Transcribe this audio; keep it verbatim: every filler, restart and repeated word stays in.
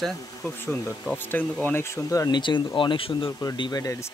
খুব সুন্দর, টপসটা কিন্তু অনেক সুন্দর, আর নিচে কিন্তু অনেক সুন্দর করে ডিভাইডার।